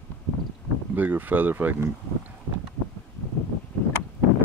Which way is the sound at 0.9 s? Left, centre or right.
Right.